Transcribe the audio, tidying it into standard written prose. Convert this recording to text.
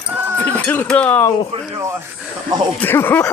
Ty krávo. Ty vole.